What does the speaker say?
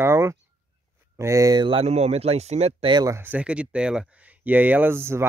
Lá no momento, lá em cima é tela, cerca de tela. E aí elas